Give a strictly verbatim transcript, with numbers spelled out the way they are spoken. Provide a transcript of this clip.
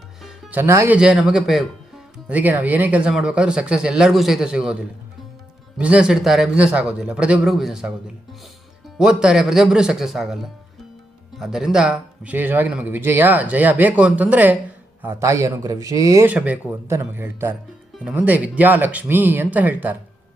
ಚೆನ್ನಾಗಿ ಜಯ ನಮಗೆ ಬೇಕು. ಅದಕ್ಕೆ ನಾವು ಏನೇ ಕೆಲಸ ಮಾಡಬೇಕಾದ್ರೂ ಸಕ್ಸಸ್ ಎಲ್ಲರಿಗೂ ಸಹಿತ ಸಿಗೋದಿಲ್ಲ. ಬಿಸ್ನೆಸ್ ಇಡ್ತಾರೆ, ಬಿಸ್ನೆಸ್ ಆಗೋದಿಲ್ಲ, ಪ್ರತಿಯೊಬ್ಬರಿಗೂ ಬಿಸ್ನೆಸ್ ಆಗೋದಿಲ್ಲ. ಓದ್ತಾರೆ, ಪ್ರತಿಯೊಬ್ಬರೂ ಸಕ್ಸಸ್ ಆಗಲ್ಲ. ಆದ್ದರಿಂದ ವಿಶೇಷವಾಗಿ ನಮಗೆ ವಿಜಯ ಜಯ ಬೇಕು ಅಂತಂದರೆ ಆ ತಾಯಿ ಅನುಗ್ರಹ ವಿಶೇಷ ಬೇಕು ಅಂತ ನಮಗೆ ಹೇಳ್ತಾರೆ. ಇನ್ನು ಮುಂದೆ ವಿದ್ಯಾಲಕ್ಷ್ಮಿ ಅಂತ ಹೇಳ್ತಾರೆ.